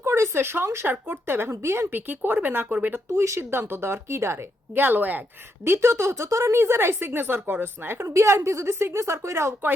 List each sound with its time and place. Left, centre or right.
0.0 s speech: right
1.9 s speech: right
3.1 s speech: right
5.6 s speech: right
8.0 s a woman's voice: right